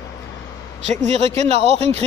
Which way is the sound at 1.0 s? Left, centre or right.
Right.